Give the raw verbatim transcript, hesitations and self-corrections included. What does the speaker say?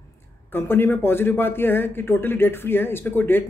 Company में positive बात यह है कि totally debt free है, इस पर कोई डेट।